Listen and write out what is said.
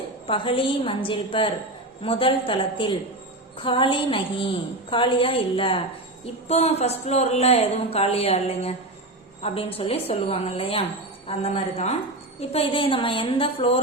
பகலி மஞ்சில் per முதல் தளத்தில், காலி நகி காலியா இல்லை, இப்போ ஃபர்ஸ்ட் ஃப்ளோரில் எதுவும் காலியா இல்லைங்க அப்படின்னு சொல்லுவாங்க இல்லையா, அந்த மாதிரி தான். இப்போ இதே நம்ம எந்த ஃப்ளோர்